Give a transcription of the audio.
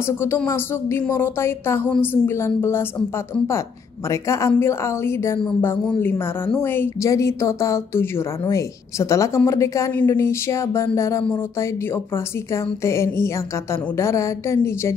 Sekutu masuk di Morotai tahun 1944. Mereka ambil alih dan membangun 5 runway, jadi total 7 runway. Setelah kemerdekaan Indonesia, Bandara Morotai dioperasikan TNI Angkatan Udara dan dijadikan